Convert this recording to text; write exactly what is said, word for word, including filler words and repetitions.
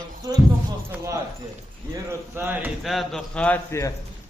Сука по салаті, Ірод цар йде до хати.